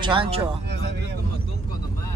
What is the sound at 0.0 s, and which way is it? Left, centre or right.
Speech, centre.